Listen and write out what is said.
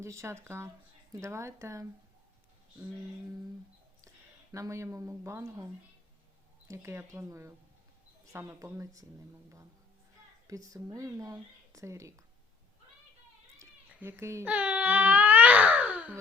Дівчатка, давайте на моєму мукбангу, який я планую, саме повноцінний мукбанг, підсумуємо цей рік, який він.